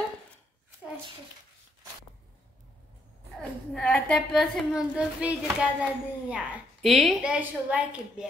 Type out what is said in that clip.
Até o próximo do vídeo, galerinha. E deixa o like.